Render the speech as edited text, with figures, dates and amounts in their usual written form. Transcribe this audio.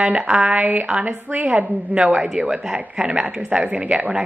And I honestly had no idea what the heck kind of mattress I was gonna get when I